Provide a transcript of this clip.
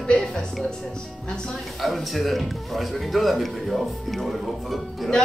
Beer festival, it says. And cider. I wouldn't say that prize winning. Don't let me put you off. You don't want to vote for them. You know?